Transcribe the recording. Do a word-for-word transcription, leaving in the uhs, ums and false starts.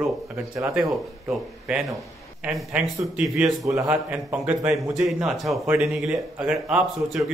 अगर चलाते हो तो पहनो। And thanks to T V S Golaghat and Pankaj भाई मुझे इतना अच्छा ऑफर देने के लिए। अगर आप सोच रहे हो कि।